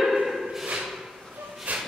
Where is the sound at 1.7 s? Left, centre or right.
Right.